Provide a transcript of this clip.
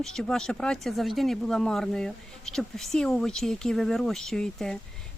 Щоб ваша праця завжди не була марною, щоб всі овочі, які ви вирощуєте,